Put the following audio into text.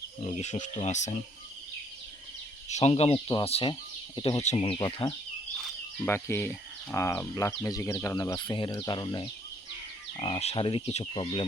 রোগী সুস্থ আছেন, শঙ্কামুক্ত আছে, এটা হচ্ছে মূল কথা। বাকি ব্ল্যাক ম্যাজিকের কারণে বা সেহেরের কারণে শারীরিক কিছু প্রবলেম।